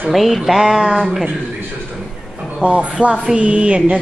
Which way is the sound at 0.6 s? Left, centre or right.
Centre.